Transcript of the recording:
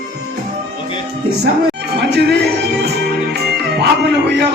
ఈ సమయం మంచిది. పాపను ఉయ్యాల.